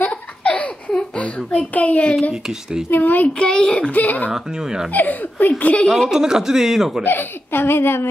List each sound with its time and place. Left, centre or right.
0.4 s a sound: left
2.9 s speech: left
3.3 s a child's voice: centre
3.9 s speech: left
4.3 s a man's voice: centre
4.9 s speech: left
5.9 s speech: centre
6.1 s a man's voice: centre
7.0 s speech: left